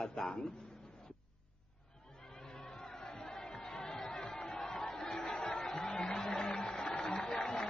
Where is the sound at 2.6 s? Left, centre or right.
Centre.